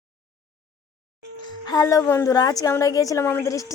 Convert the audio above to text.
Hello বন্ধুরা, আজকে আমরা গিয়েছিলাম আমাদের।